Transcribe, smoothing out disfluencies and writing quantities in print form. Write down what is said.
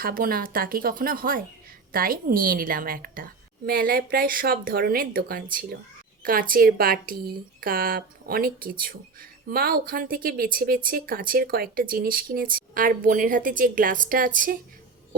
খাবো না তা কি কখনো হয়? তাই নিয়ে নিলাম একটা। মেলায় প্রায় সব ধরনের দোকান ছিল, কাঁচের বাটি, কাপ, অনেক কিছু। মা ওখান থেকে বেছে বেছে কাঁচের কয়েকটা জিনিস কিনেছে। আর বোনের হাতে যে গ্লাসটা আছে।